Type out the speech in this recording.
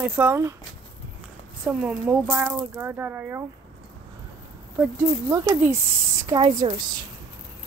My phone, some mobile agar.io. But dude, look at these geysers.